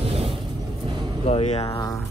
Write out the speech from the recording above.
Rồi.